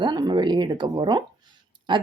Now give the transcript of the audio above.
தான் நம்ம வெளியே எடுக்க போகிறோம்.